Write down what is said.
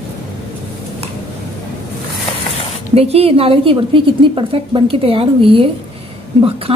देखिए नारियल की बर्फ़ी कितनी परफेक्ट बनके तैयार हुई है।